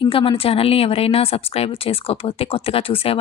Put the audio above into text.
ఇంకా మన ఛానల్ని ఎవరైనా సబ్స్క్రైబ్ చేసుకోకపోతే కొత్తగా చూసే.